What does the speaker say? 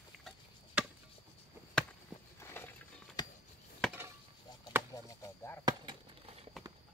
Ya kebagiannya ke garpu.